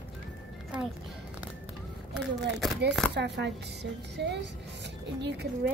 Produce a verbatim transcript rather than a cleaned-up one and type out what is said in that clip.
Like, and like this is our five senses, and you can.